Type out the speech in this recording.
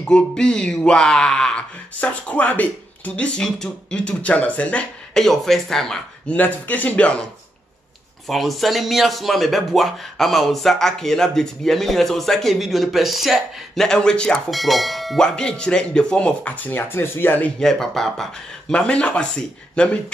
Go be wa subscribe to this YouTube channel. Sɛ nnɛ ɛyɛ your first time a, notification bell no, fa wo nsa no mia soma me, bɛboa ama wo nsa aka yɛn update bi. Me nua, sɛ wo nsa ka video no pɛ, hyɛ na ɛnrekye afoforɔ. Wadwenkyerɛ in the form of ateneatene so yɛ a ne hia papaapa. Maame na wase na me.